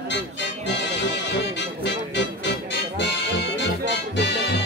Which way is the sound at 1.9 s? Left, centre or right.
Left.